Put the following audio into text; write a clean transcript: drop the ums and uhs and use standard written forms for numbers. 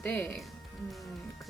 때.